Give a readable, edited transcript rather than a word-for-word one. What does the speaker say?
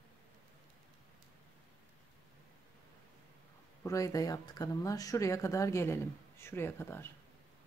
Burayı da yaptık hanımlar. Şuraya kadar gelelim. Şuraya kadar.